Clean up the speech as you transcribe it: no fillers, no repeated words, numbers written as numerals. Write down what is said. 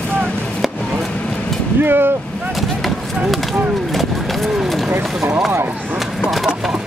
Yeah. Ooh, ooh, ooh, goes for the eyes.